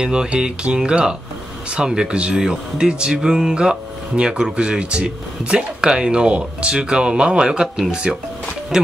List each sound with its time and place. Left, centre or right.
0.0 s speech: centre